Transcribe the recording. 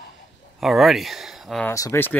Alrighty, so basically